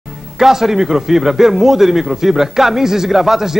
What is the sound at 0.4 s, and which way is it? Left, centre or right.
A man's voice, centre.